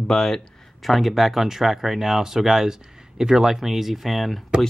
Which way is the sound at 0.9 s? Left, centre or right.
Centre.